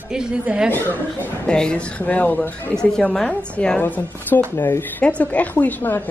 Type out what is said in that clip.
Is dit te heftig? Nee, dit is geweldig. Is dit jouw maat? Ja. Oh, wat een topneus. Je hebt ook echt goede smaak.